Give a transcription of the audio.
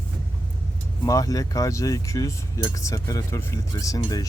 Mahle KC200 yakıt separatör filtresini değiştirdim.